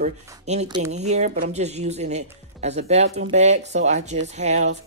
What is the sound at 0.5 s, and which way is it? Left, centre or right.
Speech, right.